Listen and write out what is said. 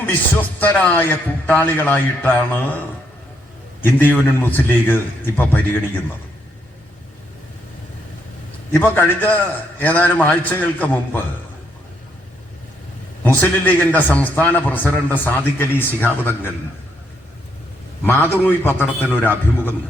വിശ്വസ്തരായ കൂട്ടാളികളായിട്ടാണ് India union മുസ്ലിം league ഇപ്പൊ പരിഗണിക്കുന്നത്. ഇപ്പൊ കഴിഞ്ഞ ഏതാനും ആഴ്ചകൾക്ക് മുമ്പ് മുസ്ലിം ലീഗിന്റെ സംസ്ഥാന പ്രസിഡന്റ് സാദിഖ് അലി ശിഹാബ് തങ്ങൾ മാതൃഭൂമി പത്രത്തിനൊരു അഭിമുഖം.